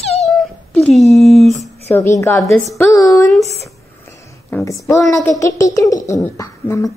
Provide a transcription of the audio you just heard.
Please. So we got the spoons. നമുക്ക് സ്പൂണൊക്കെ കിട്ടിയിട്ടുണ്ട്. ഇനി നമുക്ക്.